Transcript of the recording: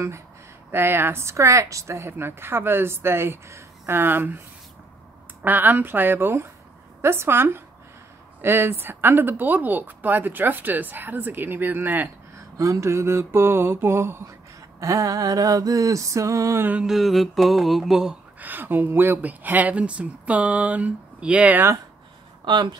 They are scratched, they have no covers, they are unplayable. This one is Under the Boardwalk by the Drifters. How does it get any better than that? Under the boardwalk, out of the sun, under the boardwalk, we'll be having some fun. Yeah, I'm